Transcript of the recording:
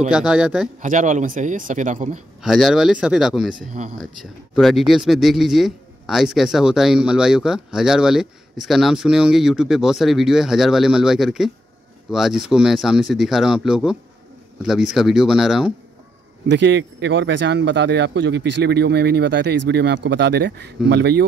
तो क्या कहा जाता है? हजार वालों में से है ये, सफ़ेद आंखों में। हजार वाले सफ़ेद आंखों में से। हाँ। अच्छा, थोड़ा डिटेल्स में देख लीजिए आइस कैसा होता है इन मलवाइयों का। हजार वाले, इसका नाम सुने होंगे, यूट्यूब पे बहुत सारे वीडियो है हजार वाले मलवाई करके। तो आज इसको मैं सामने से दिखा रहा हूँ आप लोगों को, मतलब इसका वीडियो बना रहा हूँ। देखिए एक और पहचान बता दे रहे हैं आपको, जो कि पिछले वीडियो में भी नहीं बताए थे, इस वीडियो में आपको बता दे रहे हैं। मलवइयों।